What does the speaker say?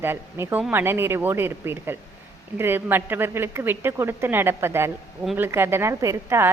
மிகவும் மனநிறைவோடு இருப்பீர்கள். இன்று மற்றவர்களுக்கு விட்டு கொடுத்து நடப்பதால் உங்களுக்கு அதனால் பெருத்த.